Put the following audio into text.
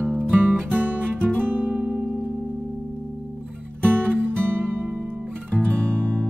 (no speech)